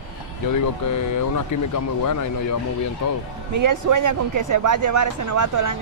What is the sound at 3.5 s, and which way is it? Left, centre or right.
Speech, right.